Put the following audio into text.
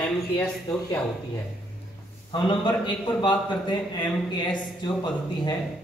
MKS तो क्या होती है। हम नंबर 1 पर बात करते हैं MKS जो पद्धति है।